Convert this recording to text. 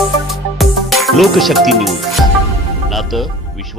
लोकशक्ती news, नातं विश्व.